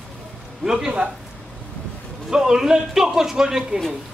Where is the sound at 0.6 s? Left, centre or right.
Centre.